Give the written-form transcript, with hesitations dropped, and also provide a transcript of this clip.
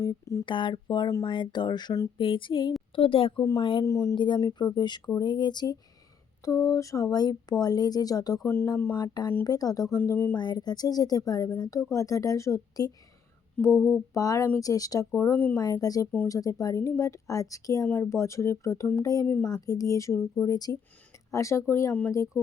তারপর মায়ের দর্শন পেয়েছি। তো দেখো মায়ের মন্দিরে আমি প্রবেশ করে গেছি। তো সবাই বলে যে যতক্ষণ না মা টানবে ততক্ষণ তুমি মায়ের কাছে যেতে পারবে না। তো কথাটা সত্যি, বহুবার আমি চেষ্টা করেও আমি মায়ের কাছে পৌঁছাতে পারিনি, বাট আজকে আমার বছরের প্রথমটাই আমি মাকে দিয়ে শুরু করেছি। আশা করি আমাদের খুব।